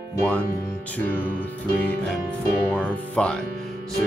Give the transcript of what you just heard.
1, 2, 3, and 4, 5, 6.